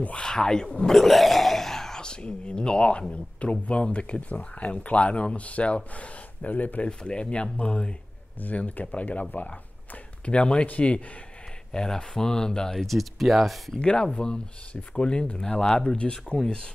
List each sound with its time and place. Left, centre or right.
0.2 s speech: centre
0.9 s speech: centre; by 6.8 s left
6.8 s speech: left
8.5 s speech: left
11.7 s speech: centre
12.7 s speech: centre
13.7 s speech: left